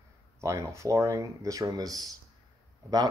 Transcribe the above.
Vinyl flooring. This room is about